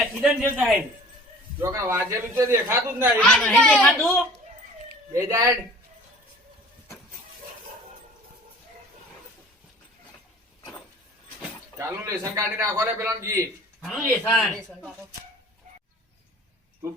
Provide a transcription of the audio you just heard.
Accident થયો સાહેબ. જો કાં વાજેલું છે, દેખાતું જ નહીં. આ નહીં દેખાતું? બે જાય. ચાલુ લેસન કાઢી નાખો રે પેલા ઘી. હાનું લેસન? તું.